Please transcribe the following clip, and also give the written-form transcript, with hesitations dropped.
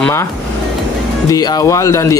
Di awal dan di